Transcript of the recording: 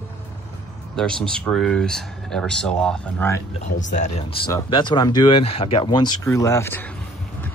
There's some screws ever so often, right, that holds that in. So that's what I'm doing. I've got one screw left.